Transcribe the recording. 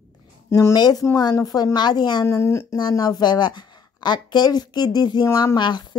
No mesmo ano foi Mariana na novela Aqueles que Diziam Amar-se.